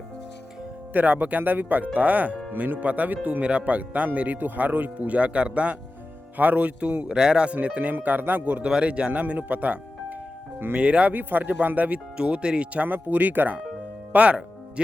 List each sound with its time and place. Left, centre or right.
0.9 s speech: right
6.3 s speech: right
7.2 s speech: right
7.5 s speech: right
8.2 s speech: right
8.6 s speech: right
10.8 s speech: right
11.1 s speech: right
12.1 s speech: right
12.7 s speech: right
14.1 s speech: right